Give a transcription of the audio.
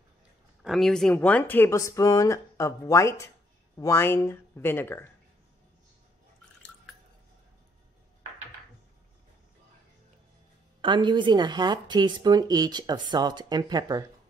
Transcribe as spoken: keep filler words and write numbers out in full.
I'm using one tablespoon of white wine vinegar. I'm using a half teaspoon each of salt and pepper.